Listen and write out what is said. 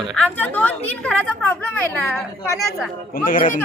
आमच्या 2-3 घराचा प्रॉब्लेम आहे ना पाण्याचा. कोणतं घर आहे?